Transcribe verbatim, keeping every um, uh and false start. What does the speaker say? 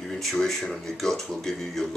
Your intuition and your gut will give you your